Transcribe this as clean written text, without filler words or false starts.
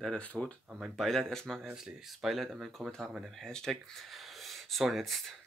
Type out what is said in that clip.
Der ist tot. An mein Beileid erstmal, herzliches Beileid an meinen Kommentaren, meinem Hashtag. So, und jetzt.